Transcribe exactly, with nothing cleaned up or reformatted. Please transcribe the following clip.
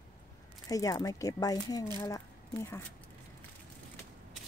ขยะมาเก็บใบแห้งแล้วล่ะนี่ค่ะ